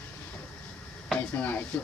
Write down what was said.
Ayos na nga ito.